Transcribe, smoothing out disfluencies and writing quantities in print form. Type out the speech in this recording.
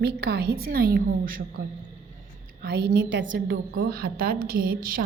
मी काहीच नाही होऊ शकत. आईने त्याचं डोकं हातात घेत.